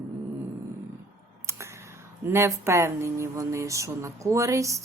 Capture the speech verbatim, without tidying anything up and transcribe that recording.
Не впевнені вони, що на користь.